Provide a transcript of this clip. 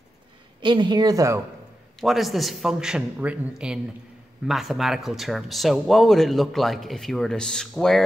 In here though, what is this function written in mathematical terms? So what would it look like if you were to square